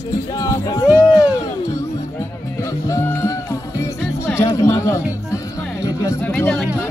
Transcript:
Jack Maka, get guests to the podium.